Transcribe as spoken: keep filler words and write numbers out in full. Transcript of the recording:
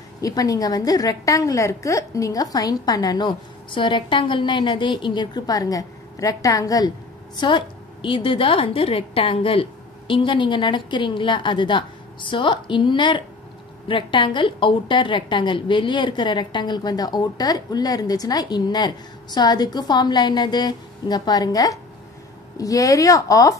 இப்போ நீங்கள் வந்து ரெக்டாங்குலருக்கு நீங்கள் ஃபைண்ட் பண்ணணும். ஸோ ரெக்டாங்கிள்னா என்னது? இங்கே இருக்கு பாருங்க ரெக்டாங்கிள். ஸோ இதுதான் வந்து ரெக்டாங்கிள். இங்கே நீங்கள் நடக்கிறீங்களா அதுதான். So inner rectangle, outer rectangle. வெளியே இருக்கிற ரெக்டாங்கிளுக்கு வந்து அவுட்டர், உள்ள இருந்துச்சுன்னா இன்னர். ஸோ அதுக்கு ஃபார்முலா என்னது? இங்க பாருங்க, ஏரியா ஆஃப்.